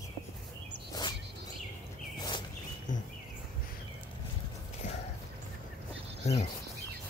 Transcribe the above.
Yeah.